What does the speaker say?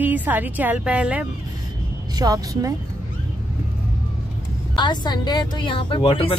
सारी चहल पहल है शॉप्स में। आज संडे है तो यहाँ पर पूरी।